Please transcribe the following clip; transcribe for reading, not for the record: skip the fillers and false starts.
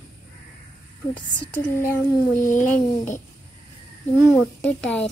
പിടിച്ചിട്ടില്ല. മുല്ലുണ്ട്, മുട്ടിട്ടായിരുന്നു.